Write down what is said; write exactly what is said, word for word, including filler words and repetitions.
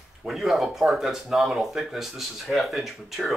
When you have a part that's nominal thickness, this is half inch material.